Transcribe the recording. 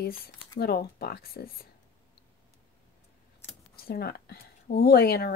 These little boxes. So they're not laying